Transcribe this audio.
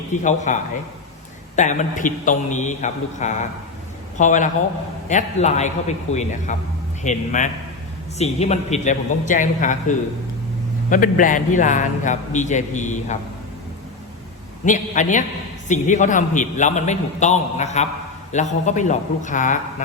ที่เขาขาย แต่มันผิดตรงนี้ครับลูกค้า พอเวลาเขา add ไลน์เข้าไปคุยเนะครับ เห็นไหมสิ่งที่มันผิดเลยผมต้องแจ้งลูกค้าคือ มันเป็นแบรนด์ที่ร้านครับ BJP ครับ เนี่ยอันเนี้ยสิ่งที่เขาทำผิดแล้วมันไม่ถูกต้องนะครับ แล้วเขาก็ไปหลอกลูกค้านะ